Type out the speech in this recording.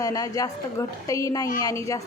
ना जास्त घट्टही नाही आणि जास्त.